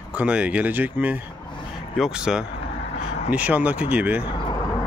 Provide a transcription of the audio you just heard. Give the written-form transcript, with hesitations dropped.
Kınaya gelecek mi? Yoksa nişandaki gibi.